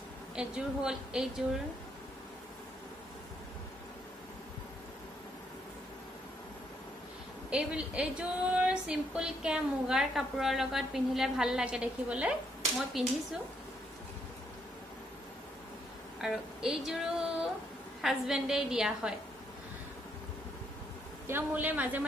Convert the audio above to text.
এযোৰ হ'ল এইযোৰ। এইযোৰ চিম্পলকৈ মুগাৰ কাপোৰৰ লগত পিন্ধিলে ভাল লাগে দেখিবলৈ, মই পিন্ধিছোঁ। আৰু এইযোৰো হাজবেণ্ডেই দিয়া হয়, তেওঁ মোলৈ মাজে।